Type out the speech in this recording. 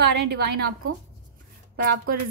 आ रहे हैं डिवाइन आपको, पर आपको।